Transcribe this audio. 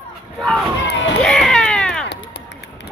Yeah!